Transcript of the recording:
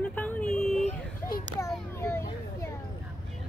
The pony.